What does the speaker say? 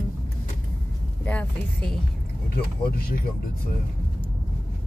Da, Fifi. What did she come did say?